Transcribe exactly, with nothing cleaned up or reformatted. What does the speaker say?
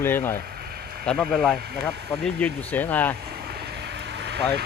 เลหน่อย แต่ไม่เป็นไรนะครับ ตอนนี้ยืนอยู่เสนา ไป